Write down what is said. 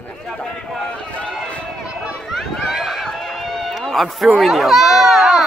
I'm filming the umpire.